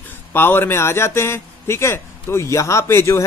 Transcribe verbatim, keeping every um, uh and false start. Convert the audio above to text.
Power में आ जाते हैं, ठीक है। तो यहाँ पे जो है।